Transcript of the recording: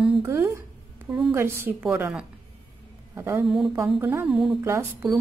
பங்கு புழுங்கரிசி போடணும். அதாவது 3 பங்குனா 3 கிளாஸ்.